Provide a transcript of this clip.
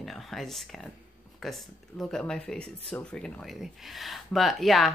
I just can't, because look at my face, it's so freaking oily. But yeah.